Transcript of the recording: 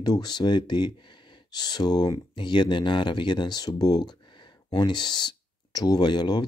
Duh Sveti su jedne naravi, jedan su Bog. Oni čuvaju, ali ovdje